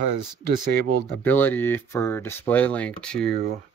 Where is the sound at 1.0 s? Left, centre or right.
Centre.